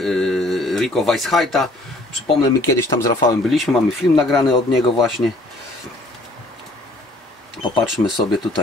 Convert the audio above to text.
Rico Weisheita. Przypomnę, my kiedyś tam z Rafałem byliśmy, mamy film nagrany od niego właśnie. Popatrzmy sobie tutaj.